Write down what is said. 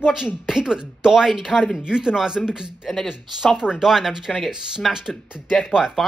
Watching piglets die and you can't even euthanize them and they just suffer and die and they're just going to get smashed to death by a farm.